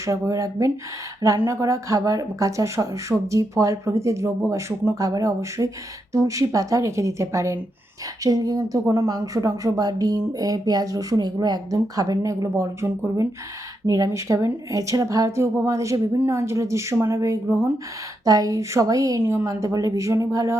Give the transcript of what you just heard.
করে রাখবেন। রান্না করা খাবার, কাঁচা সবজি, ফল প্রভৃতি দ্রব্য বা শুকনো খাবারে অবশ্যই তুলসী পাতা রেখে দিতে পারেন। সেদিনকে কিন্তু কোনো মাংস টাংস বা ডিম, পেঁয়াজ, রসুন এগুলো একদম খাবেন না, এগুলো বর্জন করবেন, নিরামিষ খাবেন। এছাড়া ভারতীয় উপমহাদেশের বিভিন্ন অঞ্চলে দৃশ্যমান হবে এই গ্রহণ, তাই সবাই এই নিয়ম মানতে পারলে ভীষণই ভালো।